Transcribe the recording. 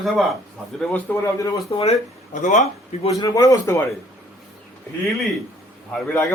বসাবা, সাবজেক্টে বসতে পারে, অবজেক্টে বসতে পারে, অথবা প্রিপোজিশনের পরে বসতে পারে। ফ্রিলি ভার্বের আগে।